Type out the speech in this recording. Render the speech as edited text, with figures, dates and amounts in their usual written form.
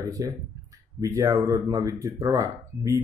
છે. બીજા અવરોધમાં વિદ્યુત પ્રવાહ બી.